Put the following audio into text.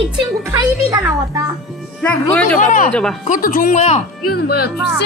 이 친구 파이리가 나왔다. 야, 그것도 보여줘봐, 팔아. 보여줘봐. 그것도 좋은 거야. 이거는 뭐야?